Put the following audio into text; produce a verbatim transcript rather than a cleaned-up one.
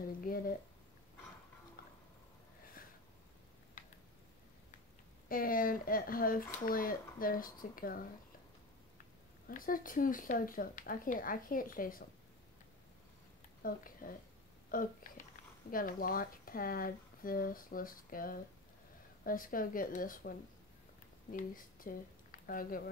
Gonna get it. And it, hopefully it, there's the gun. Why is there two so jumps? I can't I can't say something. Okay. Okay. We got a launch pad. This, let's go. Let's go get this one. These two. I'll get